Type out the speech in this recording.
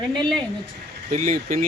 2 నెలలే అయింది వచ్చి. పెళ్ళి.